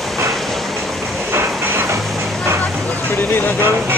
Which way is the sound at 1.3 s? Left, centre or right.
Right.